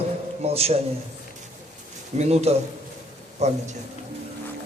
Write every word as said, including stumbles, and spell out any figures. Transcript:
Молчания. Минута памяти.